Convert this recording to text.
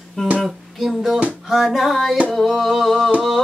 नुक्किमदो हनायो।